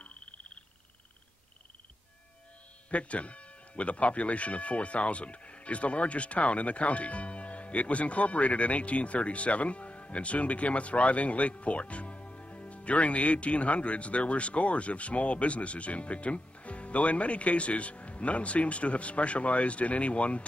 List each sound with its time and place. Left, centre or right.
2.9 s speech: left